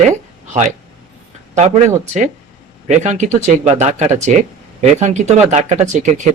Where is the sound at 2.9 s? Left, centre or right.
Right.